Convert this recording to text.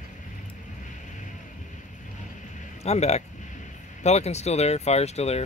I'm back. Pelican's still there, fire's still there,